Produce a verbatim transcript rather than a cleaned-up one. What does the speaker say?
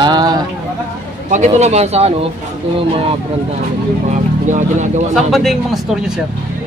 Ah. Pag ito naman sa ano, ito yung mga brand namin, yung mga ginagawa namin. Saan ba yung mga store niyo, sir?